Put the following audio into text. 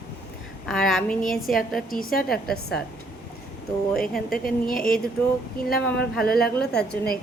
আর আমি নিয়েছি একটা টি শার্ট, একটা শার্ট। তো এখান থেকে নিয়ে এই দুটো কিনলাম, আমার ভালো লাগলো, তার জন্য।